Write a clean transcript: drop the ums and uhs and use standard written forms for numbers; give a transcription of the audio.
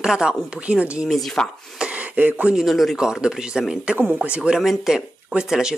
Comprata un pochino di mesi fa, quindi non lo ricordo precisamente. Comunque sicuramente questa è la cifra.